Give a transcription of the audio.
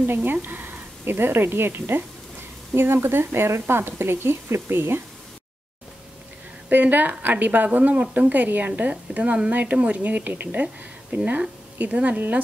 ഉണ്ടെങ്കിൽ ഇത് റെഡി ആയിട്ടുണ്ട്. ഇനി നമുക്കിത് വേറൊരു പാത്രത്തിലേക്ക് ഫ്ലിപ്പ് ചെയ്യാം. അപ്പോൾ ഇതിന്റെ അടിഭാഗമൊന്നും ഒട്ടും കരിയാണ്ട് ഇത് നന്നായിട്ട് മൊരിഞ്ഞ് കിട്ടിയിട്ടുണ്ട്. പിന്നെ ഇത് നല്ല